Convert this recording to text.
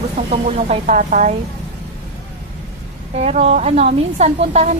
Gustong tumulong kay tatay. Pero ano, minsan puntahan.